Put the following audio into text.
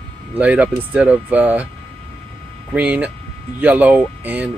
Light up instead of green, yellow, and